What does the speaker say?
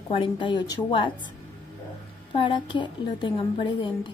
48 watts, para que lo tengan presente.